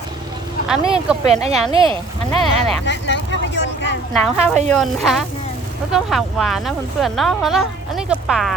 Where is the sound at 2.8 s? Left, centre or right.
Left.